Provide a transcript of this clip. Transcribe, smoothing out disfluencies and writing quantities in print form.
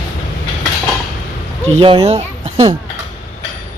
Chỉ do nhá.